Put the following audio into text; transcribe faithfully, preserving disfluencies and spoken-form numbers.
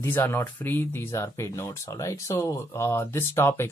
These are not free, these are paid notes. All right, so uh, this topic.